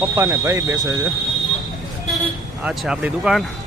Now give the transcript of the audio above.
પપ્પાને ભાઈ બેસે છે. આ છે આપણી દુકાન.